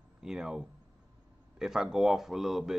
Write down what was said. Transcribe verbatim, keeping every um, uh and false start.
You know, if I go off for a little bit.